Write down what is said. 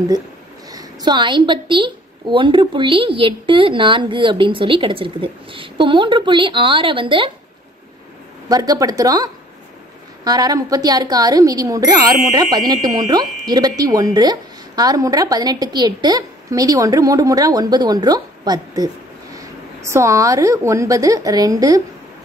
So 51.84 அப்படின்னு சொல்லி கிடச்சிருக்குது. இப்போ 3.6 வந்து வர்க்கப்படுத்துகிறோம். 6 6 36க்கு 6, மீதி 3, 6 3 18, 3 21, 6 3 18க்கு 8, மீதி 1, 3 3 9, 1 10. ஸோ 6 9 2.